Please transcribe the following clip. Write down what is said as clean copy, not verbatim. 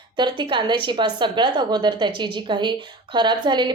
तर ती कांद्याची पात सगळ्यात अगोदर त्याची जी काही खराब झालेली.